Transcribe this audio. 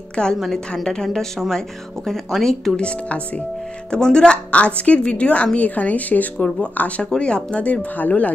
শীতকাল মানে ঠান্ডা ঠান্ডার সময় ওখানে অনেক ট্যুরিস্ট আসে। তো বন্ধুরা, আজকের ভিডিও আমি এখানেই শেষ করব। আশা করি আপনাদের ভালো লাগবে।